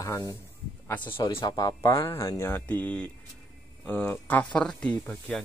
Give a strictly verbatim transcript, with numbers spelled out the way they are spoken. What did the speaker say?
Aksesoris apa-apa, hanya di eh, cover di bagian.